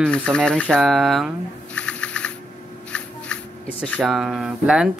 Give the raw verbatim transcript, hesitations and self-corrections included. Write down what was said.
So meron siyang isa siyang plant.